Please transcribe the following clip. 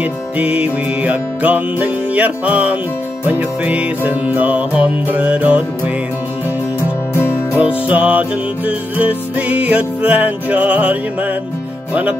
You do wi' a gun in your hand when you're facing 100 odd winds? Well, Sergeant, is this the adventure you meant when I